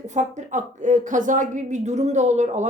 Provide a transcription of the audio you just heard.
Ufak bir kaza gibi bir durum da olur. Allah